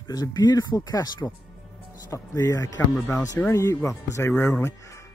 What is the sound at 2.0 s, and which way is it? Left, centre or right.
Speech, left.